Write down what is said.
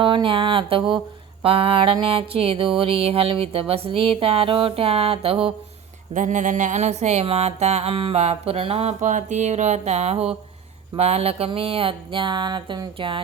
पाळण्यात हो. पाळण्याची दोरी हलवीत बसली तारोट्यात हो. धन्य धन्य अनुसय माता अंबा पूर्ण पतिव्रता हो. बालक मी अज्ञान तुमच्या.